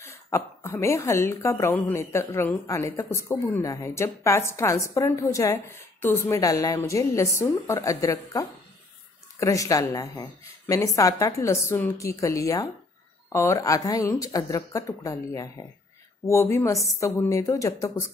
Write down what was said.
अब हमें हल्का ब्राउन होने तक, रंग आने तक उसको भूनना है। जब प्याज ट्रांसपेरेंट हो जाए तो उसमें डालना है मुझे लहसुन और अदरक का क्रश डालना है। मैंने 7-8 लहसुन की कलियाँ और आधा इंच अदरक का टुकड़ा लिया है। वो भी मस्त भुनने दो जब तक उसका।